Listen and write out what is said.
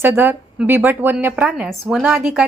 सदर बिबट वन्य प्राण्यास वन अधिकारी.